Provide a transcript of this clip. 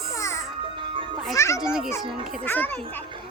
পায়েসটার জন্য গেছিলাম খেতে, সত্যি।